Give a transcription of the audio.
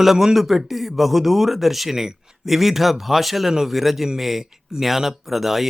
ముందు పెట్టే బహుదూరదర్శిని, వివిధ భాషలను విరజిమ్మే జ్ఞానప్రదాయి.